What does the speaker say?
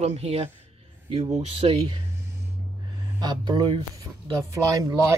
Here you will see a blue, the flame light.